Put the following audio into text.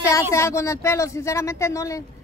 Se hace algo en el pelo, sinceramente no le...